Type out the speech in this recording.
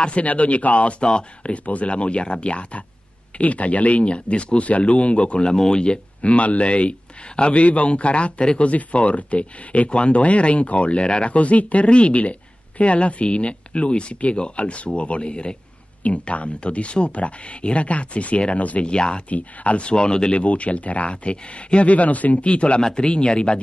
Andarsene ad ogni costo, rispose la moglie arrabbiata. Il taglialegna discusse a lungo con la moglie, ma lei aveva un carattere così forte e quando era in collera era così terribile che alla fine lui si piegò al suo volere. Intanto di sopra i ragazzi si erano svegliati al suono delle voci alterate e avevano sentito la matrigna ribadire.